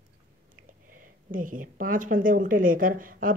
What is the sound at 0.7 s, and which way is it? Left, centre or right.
Speech, right.